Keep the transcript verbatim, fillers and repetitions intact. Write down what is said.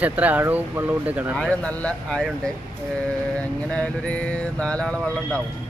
എത്ര ആഴവും വെള്ളമുണ്ട് കിണർ? ആഴം നല്ല ആഴമുണ്ട്. ഏഹ് എങ്ങനെ ആയാലും ഒരു നാലാളെ വെള്ളം ഉണ്ടാവും.